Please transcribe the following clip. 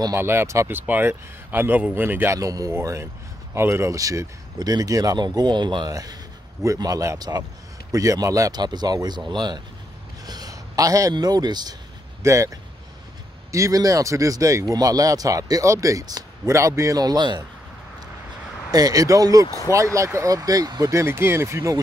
On my laptop expired, I never went and got no more and all that other shit. But then again, I don't go online with my laptop, but yet my laptop is always online. I had noticed that even now to this day with my laptop, it updates without being online. And it don't look quite like an update, but then again, if you know what